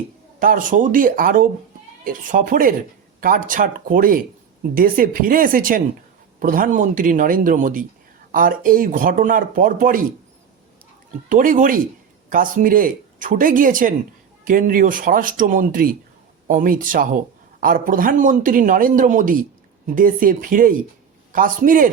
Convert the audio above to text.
তার সৌদি আরব সফরের কাটছাট করে দেশে ফিরে এসেছেন প্রধানমন্ত্রী নরেন্দ্র মোদী। আর এই ঘটনার পরপরই তড়িঘড়ি কাশ্মীরে ছুটে গিয়েছেন কেন্দ্রীয় স্বরাষ্ট্রমন্ত্রী অমিত শাহ। আর প্রধানমন্ত্রী নরেন্দ্র মোদী দেশে ফিরেই কাশ্মীরের।